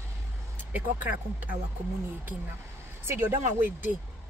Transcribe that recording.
They come crack our community again now. Say the other one wey dey.